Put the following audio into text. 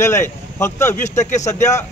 आहे. फक्त 20% सध्या.